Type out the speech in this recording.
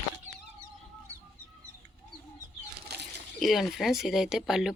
ఇదిగోండి ఫ్రెండ్స్, ఇదైతే పళ్ళు.